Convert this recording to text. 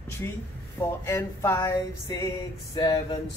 3, 4, and 5, 6, 7.